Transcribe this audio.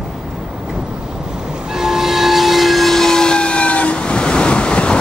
(no speech)